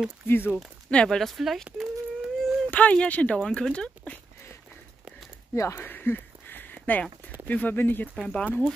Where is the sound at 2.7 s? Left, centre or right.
Centre.